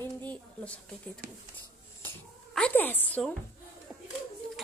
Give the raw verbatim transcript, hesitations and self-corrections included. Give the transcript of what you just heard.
Quindi lo sapete tutti. Adesso.